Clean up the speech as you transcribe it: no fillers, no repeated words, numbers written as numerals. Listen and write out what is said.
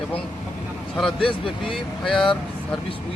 এবং সারা দেশব্যাপী fire service.